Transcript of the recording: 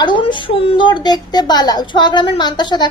দারুণ সুন্দর দেখতে বালা। 6 গ্রামের মান্তাসা।